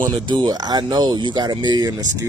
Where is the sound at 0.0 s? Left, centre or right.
Right.